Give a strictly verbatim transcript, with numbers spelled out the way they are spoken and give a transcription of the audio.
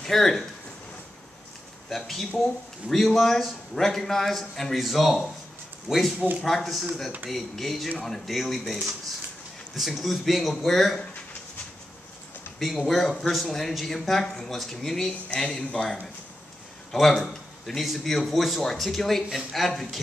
Imperative that people realize, recognize, and resolve wasteful practices that they engage in on a daily basis. This includes being aware, being aware of personal energy impact in one's community and environment. However, there needs to be a voice to articulate and advocate.